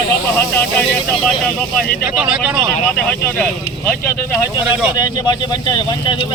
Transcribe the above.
56, 7, 8, 100, 52, 70, 72, 75, 78, 78 રૂપિયા, 78, 80, 82, 85, 85.